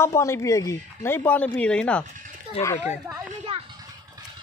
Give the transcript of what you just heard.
पानी पिएगी? नहीं पानी पी रही ना। ये देखें।